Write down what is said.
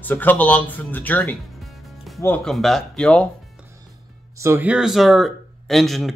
So come along from the journey. Welcome back, y'all. So here's our engine.